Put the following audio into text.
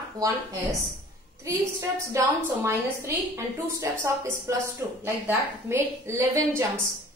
1 is 3 steps down, so minus 3, and 2 steps up is plus 2. Like that, it made 11 jumps.